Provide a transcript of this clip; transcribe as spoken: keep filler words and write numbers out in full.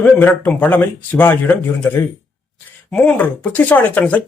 மிரட்டும் வல்லமை சிவாஜியிடம் இருந்தது. மூன்று, புத்திசாலித்தனத்தை.